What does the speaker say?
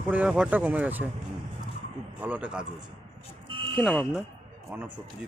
পড়ে যাওয়ার ভরটা কমে গেছে। খুব ভালো একটা কাজ হয়েছে। কী নাম আপনার? আমার নাম সত্যজিৎ।